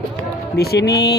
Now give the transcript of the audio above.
Di sini.